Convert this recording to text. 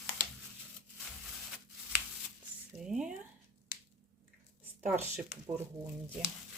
Це Старшип Бургунді.